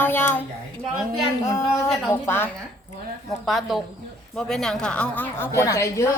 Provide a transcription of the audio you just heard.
ยาว หมกปลา หมกปลาตกบ่เป็นหยังค่ะ เอาเอาเอาคุณอ่ะ ใจเยอะ